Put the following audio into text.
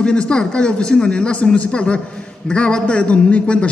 Bienestar, kaya oficina ni enlace municipal ra. Naka va nta'a tu ni cuenta.